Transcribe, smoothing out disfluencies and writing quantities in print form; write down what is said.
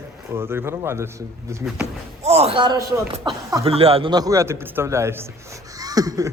О, так нормально все. О, хорошо. Бля, ну нахуя ти підставляєшся?